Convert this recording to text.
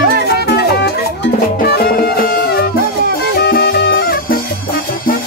(no speech)